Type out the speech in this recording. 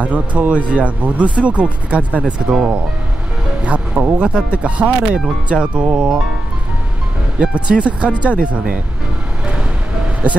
あの当時はものすごく大きく感じたんですけど、やっぱ大型っていうかハーレー乗っちゃうとやっぱ小さく感じちゃうんですよね。私。